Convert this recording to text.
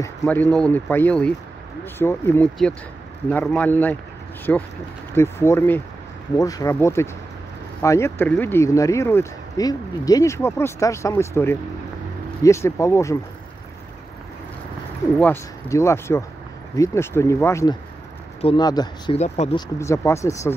Маринованный поел, и все, иммунитет нормальный, все ты в форме, можешь работать. А некоторые люди игнорируют. И денежный вопрос — та же самая история. Если, положим, у вас дела все видно, что неважно, то надо всегда подушку безопасности создать.